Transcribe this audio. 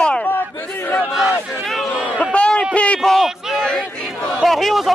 The very people that he was.